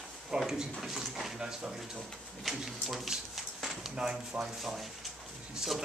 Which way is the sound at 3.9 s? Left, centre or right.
Centre.